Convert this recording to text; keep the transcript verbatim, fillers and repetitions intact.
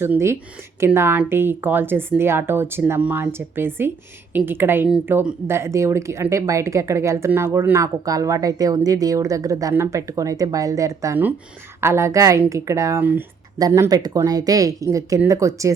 ఉంది. కింద aunty call చేసింది, ఆటో వచ్చిందమ్మా అని చెప్పేసి. ఇంక ఇక్కడ ఇంట్లో ద దేవుడికి అంటే బయటకి ఎక్కడికి వెళ్తున్నా కూడా నాకు ఒక అలవాటు అయితే ఉంది, దేవుడి దగ్గర దండం పెట్టుకొని అయితే బయలుదేరుతాను. అలాగా ఇంక ఇక్కడ దండం పెట్టుకొని అయితే ఇంక కిందకు వచ్చేసి.